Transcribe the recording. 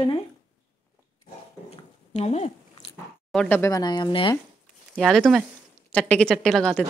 Normal. और डब्बे बनाए हमने, हैं याद है तुम्हें? चट्टे के चट्टे लगाते थे।